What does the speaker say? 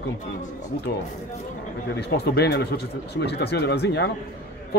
Avete risposto bene alle sollecitazioni dell'Anzignano.